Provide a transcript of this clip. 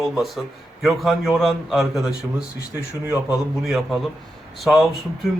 Olmasın. Gökhan Yoran arkadaşımız işte şunu yapalım, bunu yapalım. Sağ olsun tüm